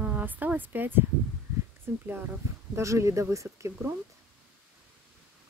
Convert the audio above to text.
Осталось 5 экземпляров. Дожили до высадки в грунт.